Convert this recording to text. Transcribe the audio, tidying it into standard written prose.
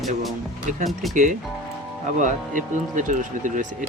এবং এখান থেকে আবার এ পর্যন্ত যেটা রশ্মিটি রয়েছে।